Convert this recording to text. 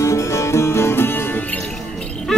(no speech)